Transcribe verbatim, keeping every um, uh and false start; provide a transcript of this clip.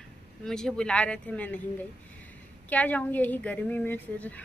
मुझे बुला रहे थे, मैं नहीं गई। क्या जाऊँगी यही गर्मी में फिर।